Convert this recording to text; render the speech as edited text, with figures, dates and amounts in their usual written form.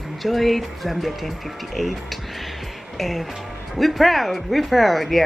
Enjoy it. Zambia 1058, and we're proud, yeah.